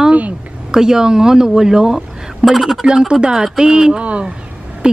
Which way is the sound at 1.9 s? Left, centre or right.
Centre.